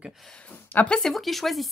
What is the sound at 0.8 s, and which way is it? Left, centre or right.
Speech, left.